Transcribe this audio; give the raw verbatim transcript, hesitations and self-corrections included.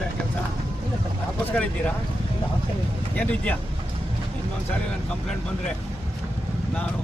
ಕೆಲಸ ಅದಕ್ಕೋಸ್ಕರ ಇದ್ದೀರಾ? ಏನು ಇದೆಯಾ? ಇನ್ನೊಂದು ಸಾರಿ ನನ್ನ ಕಂಪ್ಲೇಂಟ್ ಬಂದರೆ ನಾನು.